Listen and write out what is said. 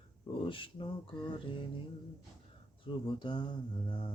প্রশ্ন করে নীল ধ্রুব তারা।